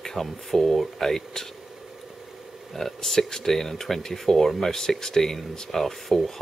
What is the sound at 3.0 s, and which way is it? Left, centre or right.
Speech, centre.